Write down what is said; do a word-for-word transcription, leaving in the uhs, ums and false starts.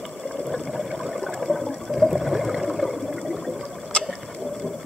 (no speech)